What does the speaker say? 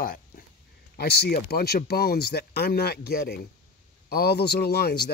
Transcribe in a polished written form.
I see a bunch of bones that I'm not getting. All those little lines.